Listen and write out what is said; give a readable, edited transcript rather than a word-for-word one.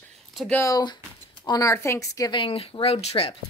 to go on our Thanksgiving road trip.